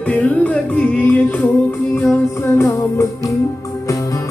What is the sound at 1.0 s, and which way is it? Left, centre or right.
Music, left.